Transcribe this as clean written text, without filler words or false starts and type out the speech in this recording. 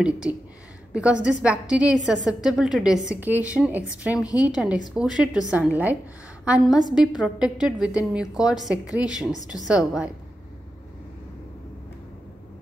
Humidity, because this bacteria is susceptible to desiccation, extreme heat and exposure to sunlight and must be protected within mucoid secretions to survive.